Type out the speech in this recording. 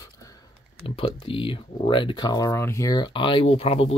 And put the red collar on here. I will probably